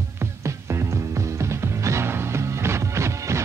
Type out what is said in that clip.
(no speech)